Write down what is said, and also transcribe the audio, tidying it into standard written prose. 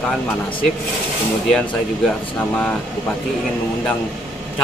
Manasik. Kemudian saya juga atas nama Bupati ingin mengundang.